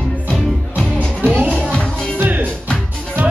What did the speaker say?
5、4。